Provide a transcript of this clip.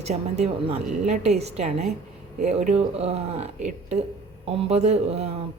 ചമ്മന്തി നല്ല ടേസ്റ്റാണ്. ഒരു 8-9.